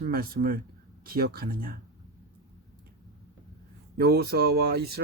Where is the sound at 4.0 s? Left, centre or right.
Right.